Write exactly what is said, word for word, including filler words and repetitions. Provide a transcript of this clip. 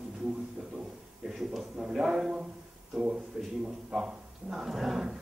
і Духа Святого. Якщо постановляємо, то скажімо так. Так.